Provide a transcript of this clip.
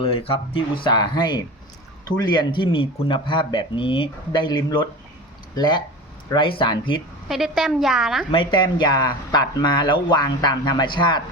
เลยครับที่อุตส่าห์ให้ ทุเรียนที่มีคุณภาพแบบนี้ได้ลิ้มรส และไร้สารพิษ ไม่ได้แต้มยานะ ไม่แต้มยาตัดมาแล้ววางตามธรรมชาติ